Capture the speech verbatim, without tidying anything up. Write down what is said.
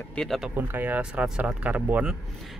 Ataupun kayak serat-serat karbon.